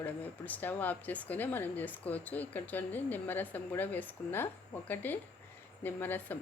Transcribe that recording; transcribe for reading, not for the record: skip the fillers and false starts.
ఇప్పుడు stove off చేసుకుని మనం చేసుకోవచ్చు. ఇక్కడ చూడండి, నిమ్మరసం కూడా వేసుకున్నా, ఒకటి నిమ్మరసం.